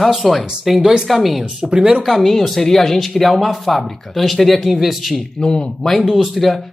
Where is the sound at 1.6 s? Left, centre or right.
Right.